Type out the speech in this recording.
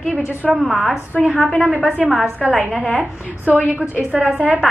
Which is from Mars. तो यहाँ पे ना मेरे पास ये मार्स का लाइनर है। सो ये कुछ इस तरह से है।